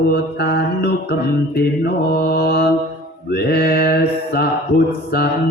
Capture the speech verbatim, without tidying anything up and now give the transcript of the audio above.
ตานุกัมปิโน เวสะพุทธ